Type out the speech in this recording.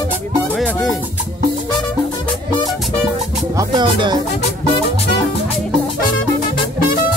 Oye, sí. Ah, pero ¿dónde?